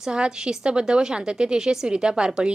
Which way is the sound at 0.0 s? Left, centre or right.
Centre.